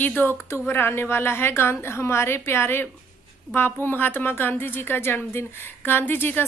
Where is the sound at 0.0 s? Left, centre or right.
Left.